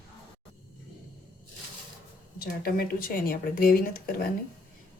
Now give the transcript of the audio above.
જો આ ટમેટું છે એની આપણે ગ્રેવી નથી કરવાની.